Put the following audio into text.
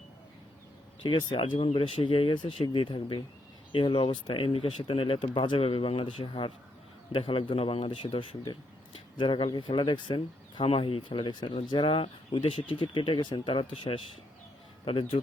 ঠিক আছে, আজীবন ধরে শিখে গেছে, শিখতেই থাকবে। এ হলো অবস্থা। আমেরিকার সাথে নাহলে এত বাজেভাবে বাংলাদেশের হার দেখা লাগতো না বাংলাদেশের দর্শকদের। যারা কালকে খেলা দেখছেন, খামাহি খেলা দেখছেন। যারা ওই দেশে টিকিট কেটে গেছেন তারা তো শেষ, তাদের।